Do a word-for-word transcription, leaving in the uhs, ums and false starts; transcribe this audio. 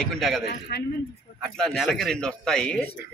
వైకుంఠ ఏకాదశి. అట్లా నెలకి రెండు వస్తాయి.